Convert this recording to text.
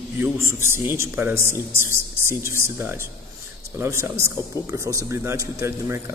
E ou suficiente para a cientificidade. As palavras-chave: Karl Popper, falsibilidade, critério de demarcação.